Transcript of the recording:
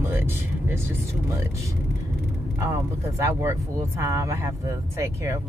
Much. It's just too much. Because I work full time. I have to take care of